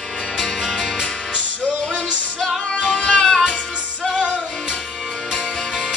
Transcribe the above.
So in sorrow lies the sun.